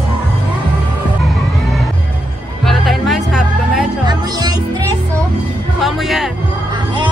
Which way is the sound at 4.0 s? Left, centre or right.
Centre.